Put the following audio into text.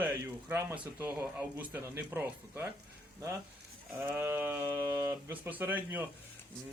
Храма святого Августина. Не просто так. Да? Безпосередньо.